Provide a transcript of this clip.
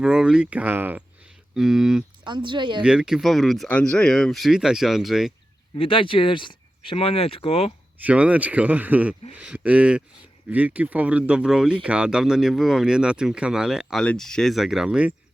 Brawlika. Z Andrzejem. Wielki powrót z Andrzejem. Przywitaj się, Andrzej. Witajcie, siemaneczko. Siemaneczko. Wielki powrót do Brawlika. Dawno nie było mnie na tym kanale, ale dzisiaj zagramy.